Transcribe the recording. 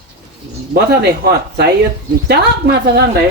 บ่ทันได้ฮอดไสอยู่จักมาแต่ทางใด